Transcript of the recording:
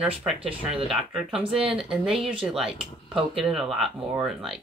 Nurse practitioner or the doctor comes in, and they usually like poke at it a lot more and like